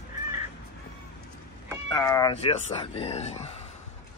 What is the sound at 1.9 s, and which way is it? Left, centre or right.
Speech, centre.